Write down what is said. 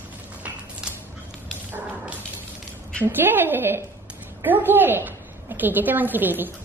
Get it. Go get it. Okay, get the monkey baby.